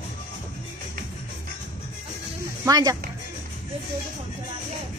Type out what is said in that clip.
मान जा।